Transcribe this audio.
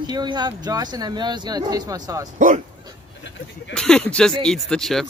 Here we have Josh and Amir is going to taste my sauce. Just eats the chips.